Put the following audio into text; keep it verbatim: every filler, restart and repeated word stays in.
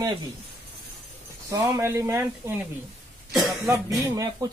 B, some element in B, मतलब B में कुछ।